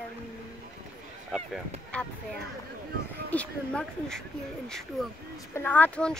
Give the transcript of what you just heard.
Abwehr. Abwehr. Ich bin Max und spiele in Sturm. Ich bin Arthur und